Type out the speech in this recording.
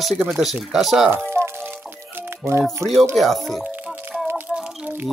Hay que meterse en casa con el frío que hace. Y